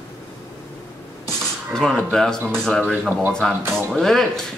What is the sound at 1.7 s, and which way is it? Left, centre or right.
Speech, centre.